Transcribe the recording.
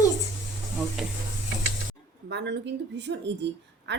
ওকে। বানানো কিন্তু ভীষণ ইজি। আর